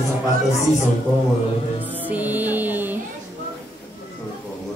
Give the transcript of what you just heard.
Zapatos sí son cómodos. Sí. Son cómodos.